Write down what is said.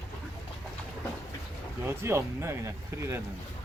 여지 없네 그냥 크릴에는.